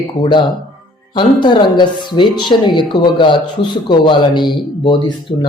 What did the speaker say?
కూడా అంతరంగ స్వేచ్ఛను ఎక్కువగా చూసుకోవాలని బోధిస్తున్నారు.